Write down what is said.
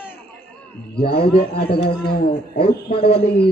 ಯಾವುದೇ ಆಟಗಾರನ್ನು ಔಟ್ ಮಾಡುವಲ್ಲಿ.